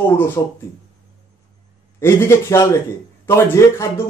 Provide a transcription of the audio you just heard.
সৌরশক্তি। এই দিকে খেয়াল রেখে তবে যে খাদ্য।